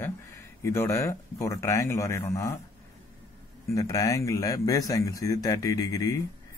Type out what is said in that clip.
இதோட இப்போ ஒரு ட்ரையாங்கிள் வரைகிறோம்னா இந்த ட்ரையாங்கிளில் பேஸ் ஆங்கிள்ஸ் இது 30 டிகிரி.